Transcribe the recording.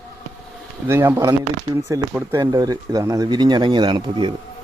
ഇത് ഞാൻ പറഞ്ഞത് ക്യൂൻസെല്ലിൽ കൊടുത്തതിന്റെ ഒരു ഇതാണ്, അത് വിരിഞ്ഞിറങ്ങിയതാണ് പുതിയത്.